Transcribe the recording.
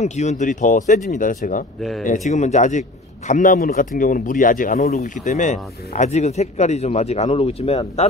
기운들이 더 세집니다, 제가. 네. 예, 지금은 이제 아직 감나무 같은 경우는 물이 아직 안 오르고 있기 때문에 네. 아직은 색깔이 좀 아직 안 오르고 있지만.